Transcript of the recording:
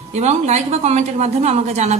এবং লাইক বা কমেন্টের মাধ্যমে আমাকে জানাবেন।